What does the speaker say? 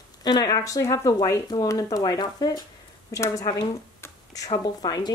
And I actually have the one with the white outfit, which I was having trouble finding.